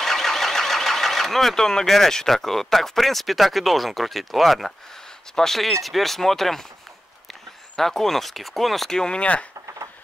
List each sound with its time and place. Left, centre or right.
0.0 s speech: centre
7.7 s speech: centre
8.9 s speech: centre